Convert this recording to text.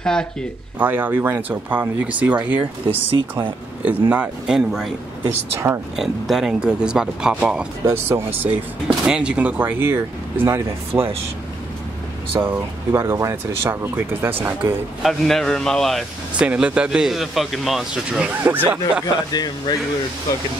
Packet. All right, you all, we ran into a problem. You can see right here, this C-clamp is not in right. It's turned, and that ain't good. It's about to pop off. That's so unsafe. And you can look right here, it's not even flush. So we about to go run into the shop real quick because that's not good. I've never in my life seen it lift that big. This is a fucking monster truck. This ain't no goddamn regular fucking